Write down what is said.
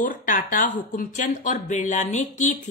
टाटा, हुकुमचंद और बिरला ने की थी।